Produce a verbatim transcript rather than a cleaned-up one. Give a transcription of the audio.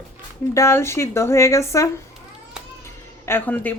ডাল সিদ্ধ হয়ে গেছে, এখন দিব।